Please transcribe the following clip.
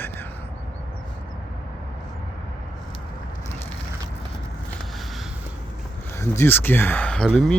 Диски алюминиевые.